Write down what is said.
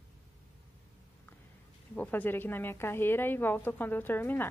Eu vou fazer aqui na minha carreira e volto quando eu terminar.